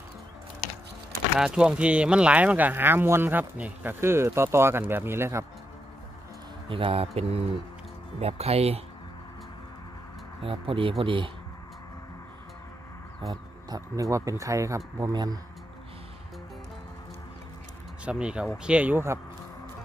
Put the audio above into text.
ถ้าช่วงที่มันหลายมันก็หาม่วนครับ นี่ก็คือต่อๆ กันแบบนี้เลยครับ นี่ก็เป็นแบบไข่นะครับ พอดีพอดี ก็นึกว่าเป็นไข่ครับ บ่แม่น ส่ำนี้ก็โอเคอยู่ครับ